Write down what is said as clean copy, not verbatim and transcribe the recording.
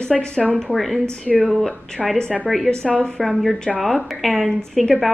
It's like so important to try to separate yourself from your job and think about